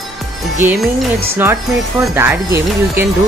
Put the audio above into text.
Gaming, it's not made for that gaming. You can do